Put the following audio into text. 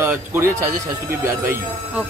Courier charges has to be bear by you.